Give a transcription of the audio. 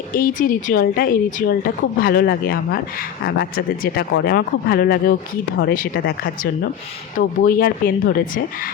এই যে রিচুয়ালটা, এই রিচুয়ালটা খুব ভালো লাগে আমার। বাচ্চাদের যেটা করে আমার খুব ভালো লাগে ও কী ধরে সেটা দেখার জন্য। তো বই আর পেন ধরেছে।